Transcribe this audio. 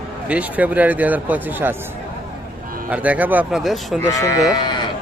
20 ফেব্রুয়ারি 2025 আজ। আর দেখাবো আপনাদের সুন্দর সুন্দর।